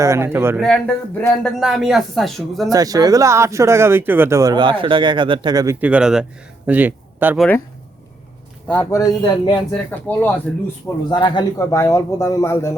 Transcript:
টাকা নিতে পারবে। ব্র্যান্ডের নামই আছে 400, বুঝলেন না? 400, এগুলো 800 টাকা বিক্রি করতে পারবে, 800 টাকা 1000 টাকা বিক্রি করা যায়। জি, তারপরে? তারপরে যদি মেন্সের একটা পলো আছে, লুজ পলো, যারা খালি কয় ভাই অল্প দামে মাল দেন।